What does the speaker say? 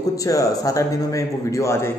कुछ 7-8 दिनों में वो वीडियो आ जाएगी।